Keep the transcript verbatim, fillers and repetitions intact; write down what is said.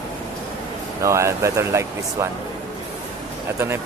No, I better like this one. Ito na yung